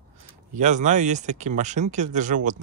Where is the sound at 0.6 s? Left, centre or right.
Centre.